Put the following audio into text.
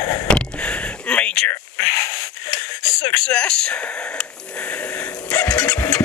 Major success.